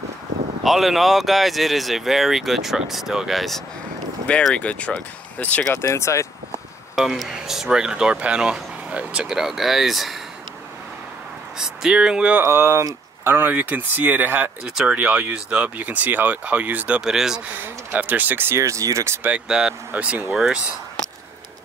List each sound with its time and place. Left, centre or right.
0.7 s speech: centre
4.3 s speech: centre
5.8 s speech: left
7.0 s speech: centre
11.5 s speech: centre
12.4 s speech: right
14.8 s speech: centre
17.0 s speech: centre
17.5 s speech: right
18.6 s speech: right
19.4 s speech: centre